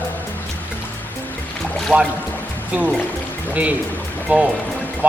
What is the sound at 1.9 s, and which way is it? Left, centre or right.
Speech, centre.